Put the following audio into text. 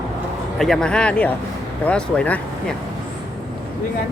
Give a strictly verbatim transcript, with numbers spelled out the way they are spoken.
ไอยามาฮ่านี่เหรอ แต่ว่าสวยนะ เนี่ย มีงาน